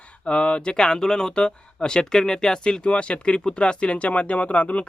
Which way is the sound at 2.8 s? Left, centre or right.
Left.